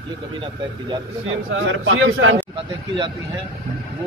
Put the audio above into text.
ये कभी ना तय की जाती है। सर, पाकिस्तान बातें की जाती हैं। वो।